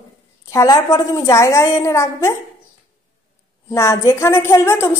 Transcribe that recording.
খেলার পরে তুমি জায়গায় এনে রাখবে না, যেখানে খেলবে তুমি।